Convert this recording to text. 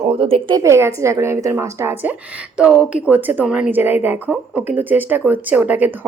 ও তো দেখতেই পেয়ে গেছে যে অ্যাকোয়ারিয়ামের ভিতরে মাছটা আছে। তো ও কী করছে তোমরা নিজেরাই দেখো। ও কিন্তু চেষ্টা করছে ওটাকে।